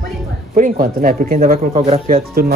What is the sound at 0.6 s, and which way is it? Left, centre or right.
Speech, right.